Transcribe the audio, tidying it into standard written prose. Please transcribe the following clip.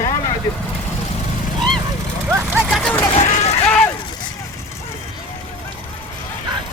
Balaji.